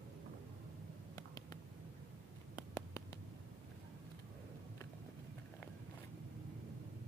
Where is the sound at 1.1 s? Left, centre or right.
Centre.